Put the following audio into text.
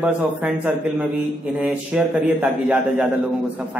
और friend circle में भी इन्हें शेयर करिए ताकि ज्यादा से ज्यादा लोगों को इसका फायदा।